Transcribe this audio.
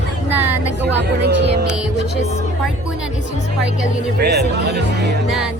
Na nagawa po ng GMA, which is part po niyan is yung Sparkle University na.